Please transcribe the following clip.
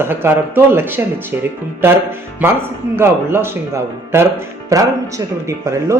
సహకారంతో లక్ష్యాన్ని చేరుకుంటారు. మానసికంగా ఉల్లాసంగా ఉంటారు. ప్రారంభించినటువంటి పనుల్లో